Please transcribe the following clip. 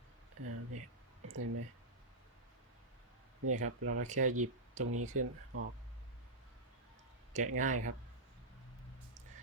นี่เห็นไหม นี่ครับ เราก็แค่หยิบตรงนี้ขึ้นออก แกะง่ายครับ